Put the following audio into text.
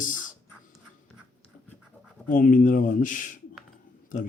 10.000 lira varmış. Tabii.